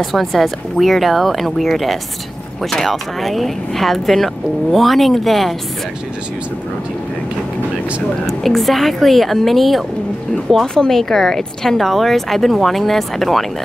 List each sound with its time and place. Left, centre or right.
0.0 s speech: centre
8.3 s speech: centre